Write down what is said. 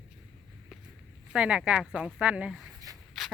ใส่หน้ากากสองสั้นเนี่ย